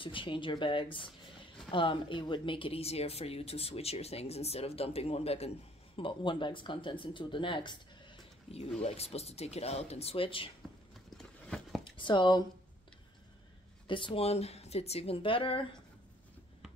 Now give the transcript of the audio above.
To change your bags. It would make it easier for you to switch your things instead of dumping one bag and one bag's contents into the next. You like supposed to take it out and switch. So this one fits even better.